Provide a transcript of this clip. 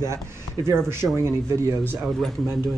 That if you're ever showing any videos, I would recommend doing.